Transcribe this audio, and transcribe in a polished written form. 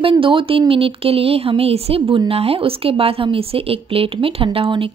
तकरीबन 2-3 मिनट के लिए हमें इसे भूनना है। उसके बाद हम इसे एक प्लेट में ठंडा होने